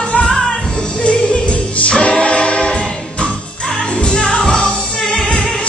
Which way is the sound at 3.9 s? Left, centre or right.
Left.